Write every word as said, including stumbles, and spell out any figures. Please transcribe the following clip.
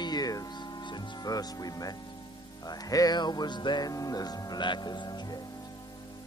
Years since first we met, her hair was then as black as jet.